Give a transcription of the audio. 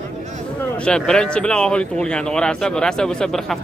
O'sha birinchi bilan oxirgi tug'ilganda orasida rosa bo'lsa bir hafta.